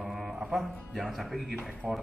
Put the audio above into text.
Jangan sampai gigit ekor.